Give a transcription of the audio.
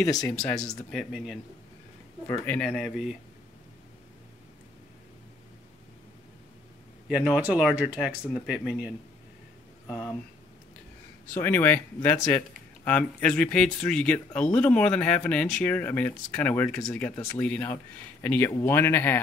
The same size as the Pit Minion for in NIV. Yeah, no, it's a larger text than the Pit Minion. So anyway, that's it. As we page through, you get a little more than half an inch here. I mean, it's kind of weird because you got this leading out, and you get 1.5.